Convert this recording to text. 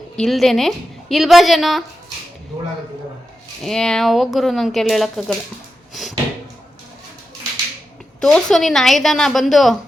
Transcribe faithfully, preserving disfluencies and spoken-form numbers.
ಇಲ್ದೇನೆ ಇಲ್ಬಾ ಜನ. ಏ ಹೋಗ್ರು, ನಂಗೆ ಕೆಲ ಹೇಳೋಕ್ಕಾಗಲ್ಲ. ತೋರ್ಸು ನಿನ್ನ ಆಯುಧನ ಬಂದು.